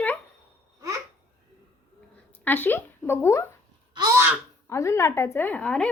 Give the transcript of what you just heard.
अशी बघू, अजून लाटायचं आहे. अरे.